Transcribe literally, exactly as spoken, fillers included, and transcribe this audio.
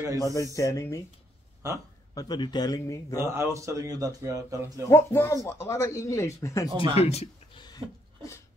What were you telling me? Huh? What were you telling me, bro? Uh, I was telling you that we are currently on What, what, what, what are English, man? Oh, man. Dude.